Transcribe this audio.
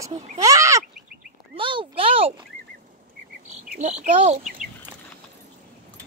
Ah! Move, go! No, go.